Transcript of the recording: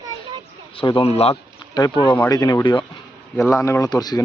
So ಇದೊಂದು lock type ಮಾಡಿದ್ದೀನಿ video, ಎಲ್ಲ ಆನೆಗಳನ್ನ ತೋರಿಸಿದ್ದೀನಿ.